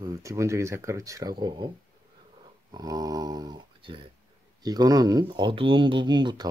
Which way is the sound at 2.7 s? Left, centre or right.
Centre.